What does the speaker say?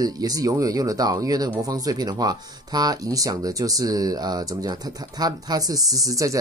也是永远用得到，因为那个魔方碎片的话，它影响的就是怎么讲？它是实实在在。